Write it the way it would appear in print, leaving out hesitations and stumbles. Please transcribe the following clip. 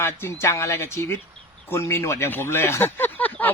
จริงจังอะไรกับชีวิตคนมีหนวดอย่างผมเลยอะ เอา